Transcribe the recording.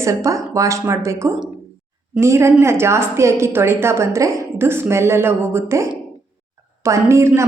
ಸ್ವಲ್ಪ ವಾಶ್ ಮಾಡಬೇಕು. ನೀರನ್ನು ಜಾಸ್ತಿ ಹಾಕಿ ತೊಳಿತಾ ಬಂದರೆ ಇದು ಸ್ಮೆಲ್ಲೆಲ್ಲ ಹೋಗುತ್ತೆ. ಪನ್ನೀರ್ನ.